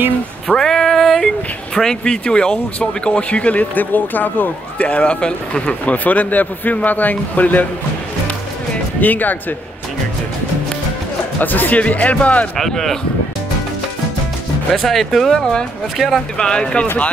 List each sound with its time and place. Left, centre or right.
0.5 s female singing: centre
1.8 s speech: centre
6.0 s speech: left
9.0 s speech: left
11.3 s speech: left
12.5 s speech: centre
14.7 s speech: centre
16.3 s speech: centre